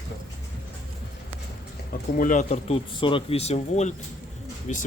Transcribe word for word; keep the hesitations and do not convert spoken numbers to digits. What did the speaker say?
Акумулятор тут сорок вісім вольт.